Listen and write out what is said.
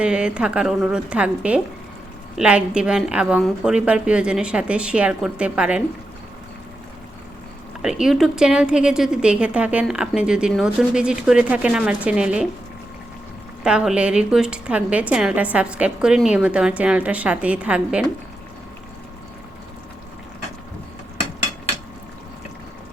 থাকার অনুরোধ থাকবে। লাইক দিবেন এবং পরিবার প্রিয়জনের সাথে শেয়ার করতে পারেন। আর ইউটিউব চ্যানেল থেকে যদি দেখে থাকেন, আপনি যদি নতুন ভিজিট করে থাকেন আমার চ্যানেলে, তাহলে রিকোয়েস্ট থাকবে চ্যানেলটা সাবস্ক্রাইব করে নিয়মিত আমার চ্যানেলটার সাথেই থাকবেন।